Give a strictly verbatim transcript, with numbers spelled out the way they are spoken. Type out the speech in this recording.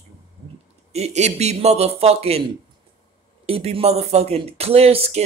It, it be motherfucking, it be motherfucking clear skin.